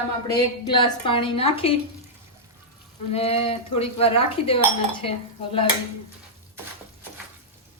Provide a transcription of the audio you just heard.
આમાં આપણે એક ગ્લાસ પાણી નાખી અને થોડીક વાર રાખી દેવાના છે હલાવીને.